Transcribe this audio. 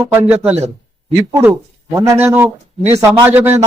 పనిచేస్తలేరు. ఇప్పుడు మొన్న నేను మీ సమాజమే.